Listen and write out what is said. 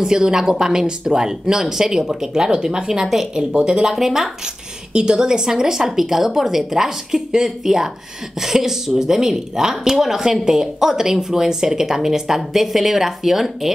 De una copa menstrual. No, en serio, porque claro, tú imagínate el bote de la crema y todo de sangre salpicado por detrás, que yo decía, Jesús de mi vida. Y bueno, gente, otra influencer que también está de celebración es